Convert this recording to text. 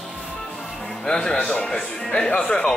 没关系，没关系，我们可以去。哎，啊，对哦。